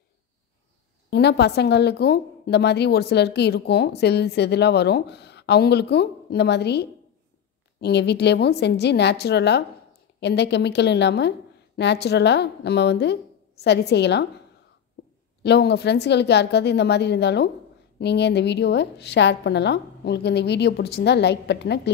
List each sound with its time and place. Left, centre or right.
1.1 s a woman's voice: left
15.4 s a woman's voice: left